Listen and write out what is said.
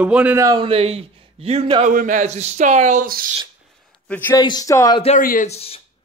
The one and only, you know him as the Styles, the J Style. There he is.